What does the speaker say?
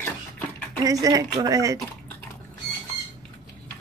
Is that good?